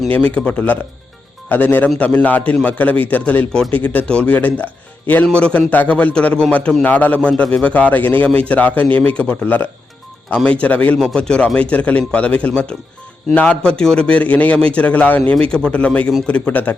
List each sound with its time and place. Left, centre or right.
0.1 s a man's voice: centre
10.9 s a man's voice: centre